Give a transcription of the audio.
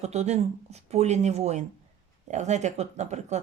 От один в полі не воїн. Як знаєте, як от, наприклад,